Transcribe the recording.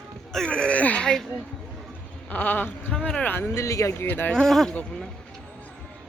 아이고. 아, 카메라를 안 흔들리게 하기 위해 날 잡은 거구나.